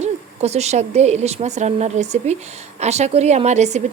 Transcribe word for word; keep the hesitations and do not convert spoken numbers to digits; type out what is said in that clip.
কচুর শাক দিয়ে ইলিশ মাছ রান্নার রেসিপি। আশা করি আমার রেসিপিটি।